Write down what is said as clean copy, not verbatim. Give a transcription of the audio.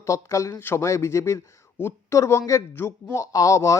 তৎকালীন সময়ে বিজেপির উত্তরবঙ্গের যুগ্ম আহ্বায়ক।